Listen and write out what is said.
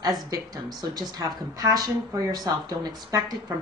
as victims. So just have compassion for yourself. Don't expect it from